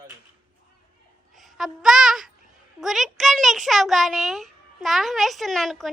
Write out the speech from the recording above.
అబ్బా గురిక్కలు లెక్సావు కానీ దాహం వేస్తుంది అనుకో.